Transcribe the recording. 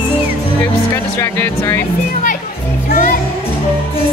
Oops, got distracted, sorry.